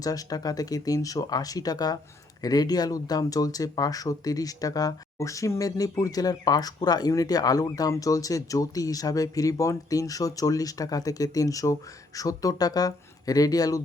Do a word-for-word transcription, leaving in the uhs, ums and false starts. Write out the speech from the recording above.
পঞ্চাশ টাকা থেকে তিনশো আশি টাকা। রেডি আলুর দাম চলছে পাঁচশো তিরিশ টাকা। পশ্চিম মেদিনীপুর জেলার পাঁশকুড়া ইউনিটে আলুর দাম চলছে জ্যোতি হিসাবে ফ্রি বন্ড তিনশো চল্লিশ টাকা থেকে তিনশো সত্তর টাকা। রেডি আলুর।